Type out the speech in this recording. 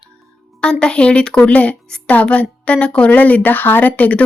ಅಂತ ಹೇಳಿದ ಕೂಡಲೇ ಸ್ತವನ್ ತನ್ನ ಕೊರಳಲ್ಲಿದ್ದ ಹಾರ ತೆಗೆದು.